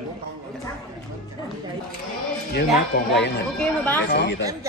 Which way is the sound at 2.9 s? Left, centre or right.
Left.